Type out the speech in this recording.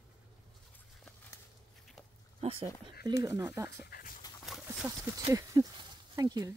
That's it. Believe it or not, that's a Saskatoon. Thank you.